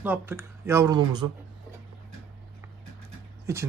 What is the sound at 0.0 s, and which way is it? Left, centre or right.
Speech, centre.